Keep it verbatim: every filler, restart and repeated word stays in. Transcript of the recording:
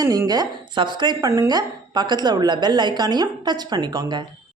நீங்கள் சப்ஸ்கிரைப் பண்ணுங்கள். பக்கத்தில் உள்ள பெல் ஐக்கானையும் டச் பண்ணிக்கோங்க.